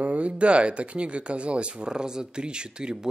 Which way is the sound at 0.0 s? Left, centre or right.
Right.